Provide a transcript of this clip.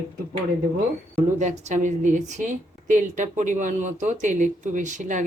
একটু পরে দেব। হলুদ 1 চামচ দিয়েছি। তেলটা পরিমাণ মতো, তেল একটু বেশি লাগে।